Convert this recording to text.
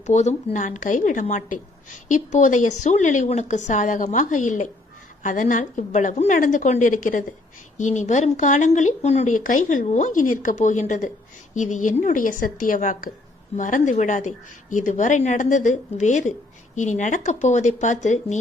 போதும் நான் கைவிட மாட்டேன். இப்போதைய சூழ்நிலை உனக்கு சாதகமாக இல்லை. அதனால் இவ்வளவும் நடந்து கொண்டிருக்கிறது. இனி வரும் காலங்களில் உன்னுடைய கைகள் ஓங்கி நிற்கப் போகின்றது. இது என்னுடைய சத்திய வாக்கு. மறந்து விடாதே. இதுவரை நடந்தது வேறு. இனி நடக்கப் போவதை பார்த்து நீ.